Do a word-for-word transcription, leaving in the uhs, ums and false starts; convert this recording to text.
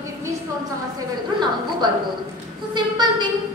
Kidney stone ಸಮಸ್ಯೆಗಳಿದ್ರು ನಮಗೂ ಬರ್ಬೋದು. So simple thing.